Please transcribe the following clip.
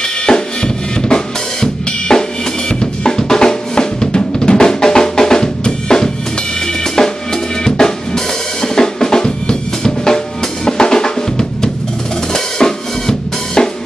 (no speech)